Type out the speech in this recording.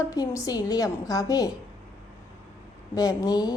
พิมพ์สี่เหลี่ยมค่ะพี่ แบบนี้